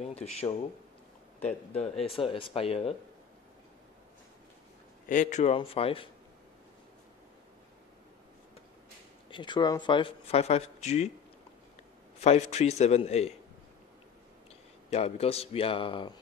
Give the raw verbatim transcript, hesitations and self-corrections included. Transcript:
Going to show that the Acer Aspire A three one five A three one five five five G five three seven A. Yeah, because we are.